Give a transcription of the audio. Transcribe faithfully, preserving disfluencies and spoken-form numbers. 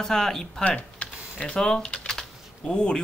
사 이 팔에서 오 육.